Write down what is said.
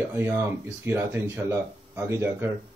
अयाम, इसकी रातें इंशाल्लाह आगे जाकर।